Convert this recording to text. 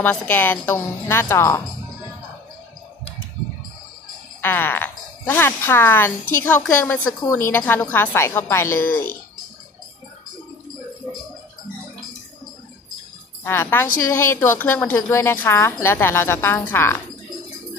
มาสแกนตรงหน้าจอ รหัสผ่านที่เข้าเครื่องเมื่อสักครู่นี้นะคะ ลูกค้าใส่เข้าไปเลย ตั้งชื่อให้ตัวเครื่องบันทึกด้วยนะคะ แล้วแต่เราจะตั้งค่ะ